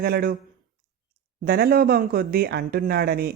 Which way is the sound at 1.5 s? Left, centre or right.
Right.